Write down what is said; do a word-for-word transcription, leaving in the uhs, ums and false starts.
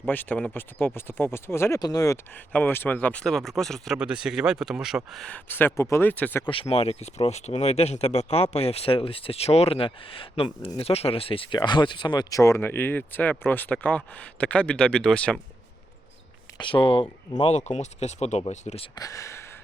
Бачите, воно поступово, поступово, поступово. Взагалі я планую, от, там, бачите, у мене там слива, абрикоси, то треба десь їх дівати, тому що все в попелиці, це кошмар якийсь просто. Воно йде ж на тебе капає, все листя чорне. Ну, не то, що російське, а от саме чорне. І це просто така, така біда бідося, що мало комусь таке сподобається, друзі.